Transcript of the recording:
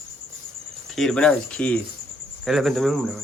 ખીર બનાવે છે, ખીર. એટલે બેન, તમે શું બનાવો?